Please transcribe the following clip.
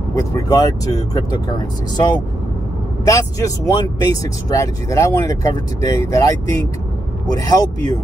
with regard to cryptocurrency. So that's just one basic strategy that I wanted to cover today that I think would help you.